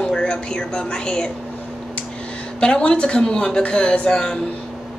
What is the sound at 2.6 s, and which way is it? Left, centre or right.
A woman's voice, centre.